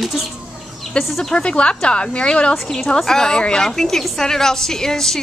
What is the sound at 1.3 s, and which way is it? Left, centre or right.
Speech, left.